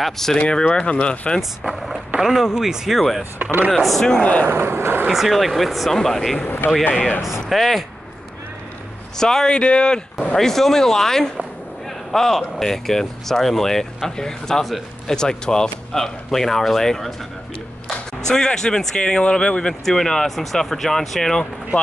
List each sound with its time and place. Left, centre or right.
0.0 s speech: centre
0.4 s speech: centre
2.1 s speech: centre
4.2 s speech: left
4.5 s speech: right
5.1 s speech: centre
6.4 s speech: left
7.4 s speech: centre
9.2 s speech: centre
19.8 s speech: centre